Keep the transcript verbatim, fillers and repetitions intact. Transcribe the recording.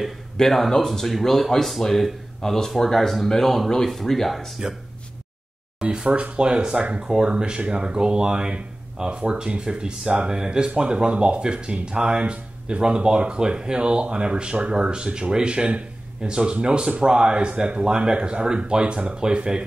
Bit on those, and so you really isolated uh, those four guys in the middle and really three guys. Yep. The first play of the second quarter, Michigan on the goal line, uh, fourteen fifty-seven. At this point, they've run the ball fifteen times. They've run the ball to Khalid Hill on every short yardage situation. And so it's no surprise that the linebackers, everybody bites on the play fake.